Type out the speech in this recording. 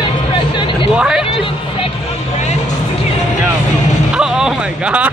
What? No. Oh my god.